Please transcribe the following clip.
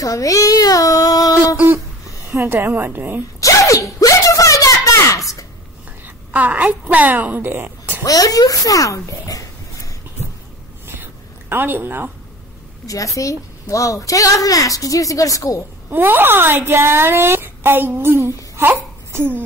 Come here. I don't want to. Jeffy, where'd you find that mask? I found it. Where'd you found it? I don't even know. Jeffy? Whoa, take off the mask because you have to go to school. Why, Daddy? I didn't have to.